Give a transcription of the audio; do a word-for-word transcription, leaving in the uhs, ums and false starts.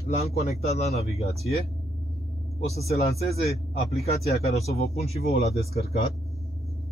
L-am conectat la navigație. O să se lanseze aplicația care o să vă pun și vouă la descărcat.